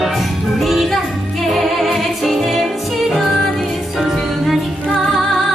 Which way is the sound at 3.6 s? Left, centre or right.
Centre.